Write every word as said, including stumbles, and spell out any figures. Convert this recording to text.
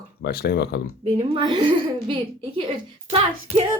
Başlayın bakalım. Benim var. Bir, iki, üç. Taş, kağıt.